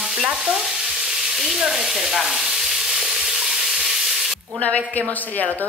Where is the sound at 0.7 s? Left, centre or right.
Centre.